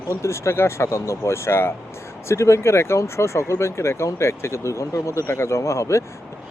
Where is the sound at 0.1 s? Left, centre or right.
Left.